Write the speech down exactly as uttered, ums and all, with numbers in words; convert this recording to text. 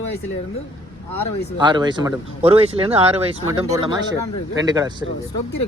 வயசுல இருந்து ஆறு வயசு. ஆறு வயசு மட்டும். ஒரு வயசுலேருந்து ஆறு வயசு மட்டும் போடலாமா? ரெண்டு கலர்ஸ் இருக்கு. ஸ்டொக்.